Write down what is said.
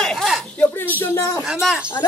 எப்படின்னு சொன்னா? ஆமா.